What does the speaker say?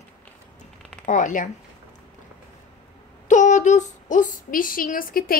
Olha, todos os bichinhos que tem.